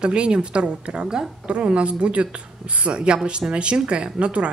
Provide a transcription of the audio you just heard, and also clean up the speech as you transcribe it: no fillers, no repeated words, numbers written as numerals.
Приготовлением второго пирога, который у нас будет с яблочной начинкой натуральной.